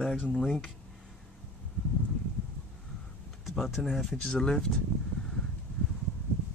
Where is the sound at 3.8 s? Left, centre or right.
Centre.